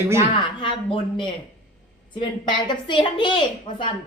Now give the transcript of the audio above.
วิ่ง จ้าถ้าบนเนี่ย จะเป็น8กับ4ทันทีว่าสั้น